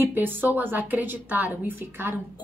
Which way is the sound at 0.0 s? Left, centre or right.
Right.